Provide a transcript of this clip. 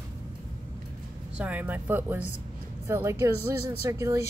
Sorry, my foot felt like it was losing circulation.